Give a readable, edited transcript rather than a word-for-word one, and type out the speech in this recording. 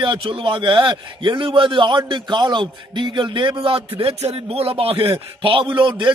சொல்லுவாங்க, 70 ஆண்டு காலம் நீங்கள் நேபுகாத்நேச்சரின் மூலமாக பாபிலோன்.